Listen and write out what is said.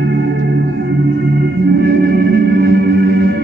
(no speech)